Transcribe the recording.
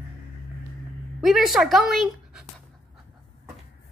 We better start going.